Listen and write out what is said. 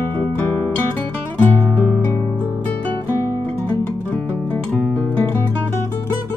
(no speech)